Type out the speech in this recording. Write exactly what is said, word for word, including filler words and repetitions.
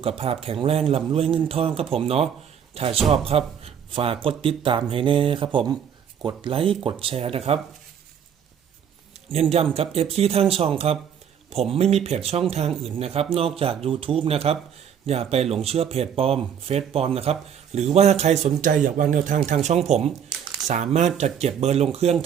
ขภาพแข็งแรงร่ำรวยเงินทองครับผมเนาะถ้าชอบครับ ฝากกดติดตามให้แน่ครับผม กดไลค์กดแชร์นะครับ เน้นย้ำกับ FC ทางช่องครับ ผมไม่มีเพจช่องทางอื่นนะครับ นอกจาก YouTube นะครับ อย่าไปหลงเชื่อเพจปลอมเฟซปลอมนะครับ หรือว่าใครสนใจอยากวางแนวทางทางช่องผม สามารถจัดเก็บเบอร์ลงเครื่อง